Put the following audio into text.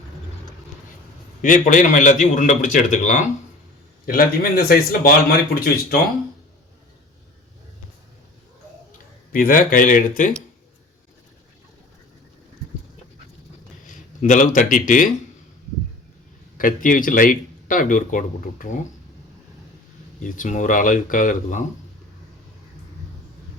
இதே போலயே நம்ம எல்லாத்தையும் உருண்டை பிடிச்சி எடுத்துக்கலாம். எல்லாத்தையுமே இந்த சைஸில் பால் மாதிரி பிடிச்சி வச்சிட்டோம். இதை கையில் எடுத்து இந்த அளவுக்கு தட்டிட்டு கத்தியை வச்சு லைட்டாக அப்படி ஒரு கோடு போட்டு விட்ருவோம். இது சும்மா ஒரு அழகுக்காக இருக்கலாம்.